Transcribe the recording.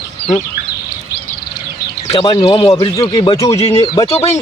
તમારું નામ વાપર્યું છું કે બચુજી, બચુભાઈ.